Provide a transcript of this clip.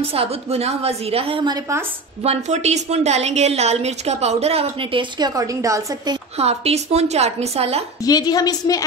साबुत भुना हुआ जीरा है हमारे पास। 1/4 टीस्पून डालेंगे लाल मिर्च का पाउडर, आप अपने टेस्ट के अकॉर्डिंग डाल सकते हैं। Half tea spoon chaat masala. ये जी हम इसमें।